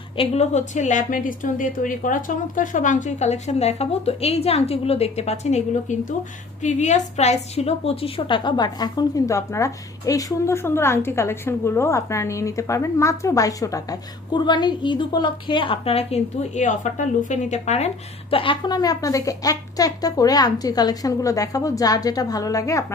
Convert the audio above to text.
এগুলো হচ্ছে ল্যাবমেড স্টোন দিয়ে তৈরি করা চমৎকার সব আংটির কালেকশন দেখাবো। তো এই যে আংটিগুলো দেখতে পাচ্ছেন, এগুলো কিন্তু প্রিভিয়াস প্রাইস ছিল 2500 টাকা, বাট এখন কিন্তু আপনারা এই সুন্দর সুন্দর আংটি কালেকশনগুলো আপনারা নিয়ে নিতে পারবেন মাত্র 2200 টাকায়। কুরবানির ঈদ উপলক্ষে আপনারা কিন্তু এই অফারটা লুফে নিতে পারেন। তো এখন আমি আপনাদেরকে একটা একটা করে আংটির কালেকশনগুলো দেখাবো, যার যেটা ভালো লাগে আপনারা।